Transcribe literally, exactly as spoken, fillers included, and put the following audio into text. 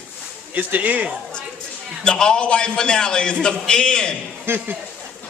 It's the end. The all-white finale is the end.